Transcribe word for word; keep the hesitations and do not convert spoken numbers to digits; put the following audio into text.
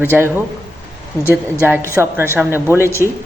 যাই হোক, যে যা কিছু আপনার সামনে বলেছি।